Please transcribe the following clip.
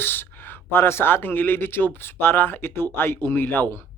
Para sa ating LED tubes para ito ay umilaw.